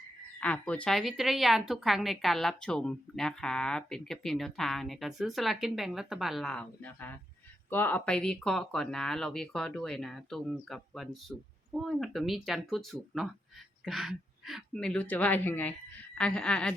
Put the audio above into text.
โปรดใช้วิจารณญาณทุกครั้งในการรับชมนะคะ เป็นแค่เพียงแนวทางในการซื้อสลากกินแบ่งรัฐบาลลาวนะคะ ก็เอาไปวิเคราะห์ก่อนนะ เราวิเคราะห์ด้วยนะ ตรงกับวันศุกร์โอ้ยมันก็มีจันทร์พุธศุกร์เนาะ ก็ ไม่รู้จะว่ายังไงอ่ะ